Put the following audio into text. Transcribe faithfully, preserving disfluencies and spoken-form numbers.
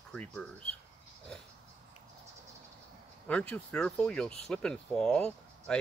Creepers. Aren't you fearful you'll slip and fall? I